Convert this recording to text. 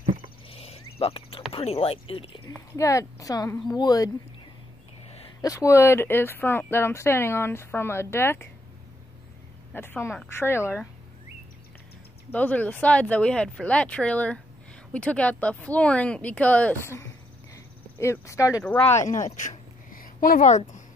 Buckets are pretty light duty. Got some wood. This wood is from that I'm standing on is from a deck. That's from our trailer. Those are the sides that we had for that trailer. We took out the flooring because it started to rot, and one of our